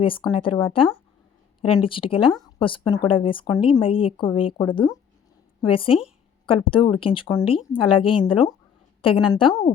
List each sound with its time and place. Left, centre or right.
0.0 s a woman's voice: left